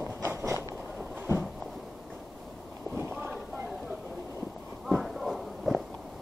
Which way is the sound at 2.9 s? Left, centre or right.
Right.